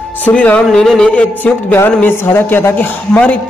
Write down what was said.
श्री राम नेने ने एक संयुक्त बयान में साझा किया था कि हमारी।